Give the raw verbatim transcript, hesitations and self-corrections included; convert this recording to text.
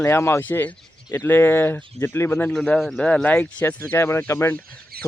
લેવામાં આવશે. એટલે જેટલી બને એટલું like, share, subscribe અને કમેન્ટ.